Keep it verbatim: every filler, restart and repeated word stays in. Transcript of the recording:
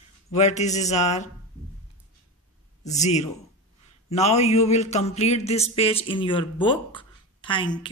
Vertices are zero. Now you will complete this page in your book. Thank you.